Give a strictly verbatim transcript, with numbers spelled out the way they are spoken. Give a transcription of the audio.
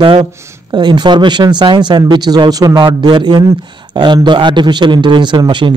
The uh, information science and which is also not there in um, the artificial intelligence and machine.